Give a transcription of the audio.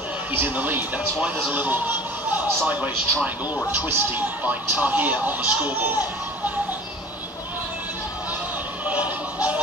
He's in the lead. That's why there's a little sideways triangle or a twisty by Tahir on the scoreboard.